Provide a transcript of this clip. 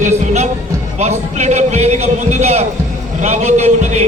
చేస్తున్నాం. First platoon వేదిక ముందుగా రాబోతూ ఉన్నది.